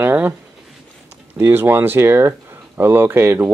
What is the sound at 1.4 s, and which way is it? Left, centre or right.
Speech, right.